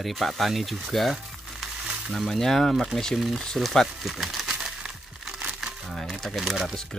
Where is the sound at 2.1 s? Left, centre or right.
Centre.